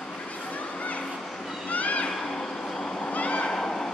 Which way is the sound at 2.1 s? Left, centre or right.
Centre.